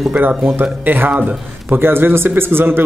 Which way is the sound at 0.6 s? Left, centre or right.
Right.